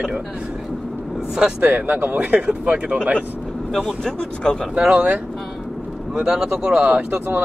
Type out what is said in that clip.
けど。さしてなんか盛り上がったわけでもないし。いや、もう全部使うから。なるほどね。無駄なところは一つも。